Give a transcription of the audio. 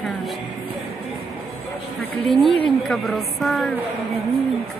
Конечно. Так ленивенько бросают, ленивенько.